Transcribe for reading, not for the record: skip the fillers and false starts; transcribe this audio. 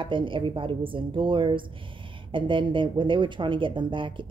Everybody was indoors. And then when they were trying to get them back